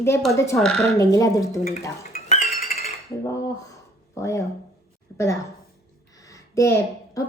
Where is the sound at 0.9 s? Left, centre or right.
Centre.